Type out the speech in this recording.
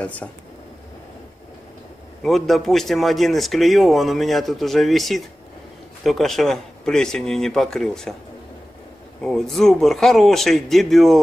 Вот, допустим, один из клеев, он у меня тут уже висит, только что плесенью не покрылся. Вот, зубр хороший, дебел.